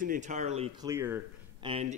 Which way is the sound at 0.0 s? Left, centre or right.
Centre.